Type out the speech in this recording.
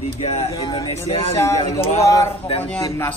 Liga Indonesia, Liga luar, dan timnas.